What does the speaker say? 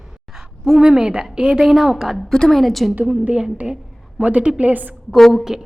భూమి మీద ఏదైనా ఒక అద్భుతమైన జంతువు ఉంది అంటే మొదటి ప్లేస్ గోవుకే.